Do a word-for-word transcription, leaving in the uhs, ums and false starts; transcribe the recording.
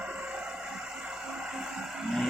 May